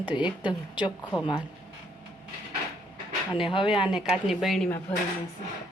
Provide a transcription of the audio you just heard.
તો એકદમ ચોખ્ખો માલ. અને હવે આને કાચની બરણીમાં ભરી લઈશું.